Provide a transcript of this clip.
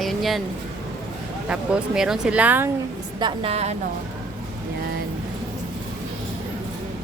Ayun yan. Tapos meron silang isda na ano. Yan.